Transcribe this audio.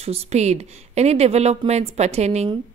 To speed. Any developments pertaining